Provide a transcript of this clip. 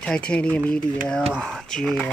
Titanium EDL, GAL.